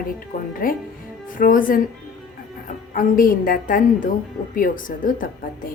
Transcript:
ಮಾಡಿಟ್ಕೊಂಡ್ರೆ frozen ಅಂಗಡಿಯಿಂದ ತಂದು ಉಪಯೋಗಿಸೋದು ತಪ್ಪತ್ತೆ.